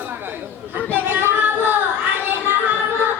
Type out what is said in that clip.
হাফেজা হব, আলেমা হব।